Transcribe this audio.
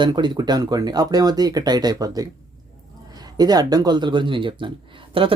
అనుకోండి, ఇది కుట్టామనుకోండి, అప్పుడు ఏమవుద్ది, ఇక్కడ టైట్ అయిపోద్ది. ఇది అడ్డం కొలతల గురించి నేను చెప్తున్నాను. తర్వాత.